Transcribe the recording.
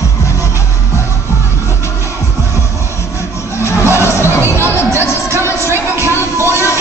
Smoking on the Duchess coming straight from California.